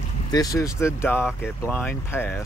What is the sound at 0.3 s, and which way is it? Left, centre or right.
Speech, centre.